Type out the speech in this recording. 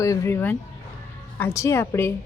everyone, આજે આપણે